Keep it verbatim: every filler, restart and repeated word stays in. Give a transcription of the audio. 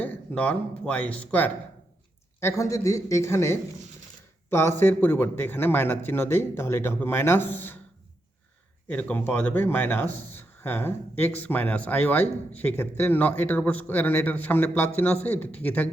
Norm Y square. এখন যদি এখানে প্লাসের পরিবর্তে এখানে মাইনাস চিহ্ন দেই, তাহলে এটা হবে মাইনাস, এরকম পাওয়া যাবে মাইনাস, হ্যাঁ, x minus I Y. সেক্ষেত্রে ন এটার উপর, কারণ এটার সামনে প্লাস চিহ্ন আছে, এটা ঠিকই থাকবে।